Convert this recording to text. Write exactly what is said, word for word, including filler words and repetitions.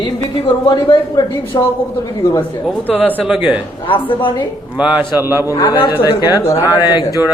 ডিম বিক্রি করবো মানে ভাই, পুরো ডিম সহ কবুতর বিক্রি করবো আজকে। কবুতর আছে লগে? আছে মানে। মাশাআল্লাহ বন্ধুরা, এই যে দেখেন আর এক জোড়া।